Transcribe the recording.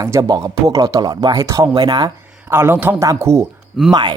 จะบอกกับพวกเราตลอดว่าให้ท่องไว้นะ เอาลองท่องตามครูใหม่。